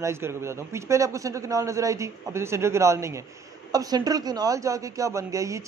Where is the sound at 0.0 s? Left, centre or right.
Centre.